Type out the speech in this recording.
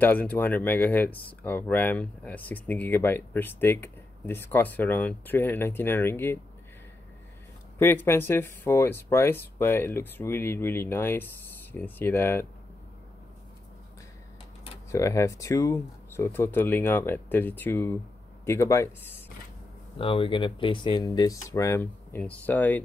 1200 megahertz of RAM, 16 gigabyte per stick. This costs around 399 ringgit. Pretty expensive for its price, but it looks really, really nice. You can see that. So I have two, so totaling up at 32 gigabytes. Now we're gonna place in this RAM inside.